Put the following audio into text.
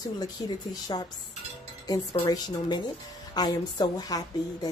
To Laketta T. Sharp's Inspirational Minute. I am so happy that